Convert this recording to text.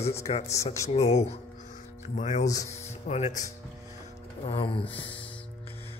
It's got such low miles on it.